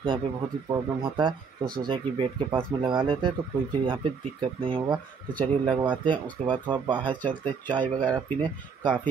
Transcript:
तो यहाँ पे बहुत ही प्रॉब्लम होता है, तो सोचा कि बेड के पास में लगा लेते हैं तो कोई फिर यहाँ पे दिक्कत नहीं होगा। तो चलिए लगवाते हैं, उसके बाद थोड़ा बाहर चलते हैं चाय वगैरह पीने। काफ़ी।